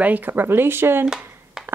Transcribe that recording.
Makeup Revolution.